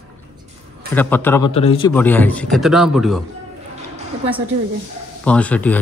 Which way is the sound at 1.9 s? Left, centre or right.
Centre.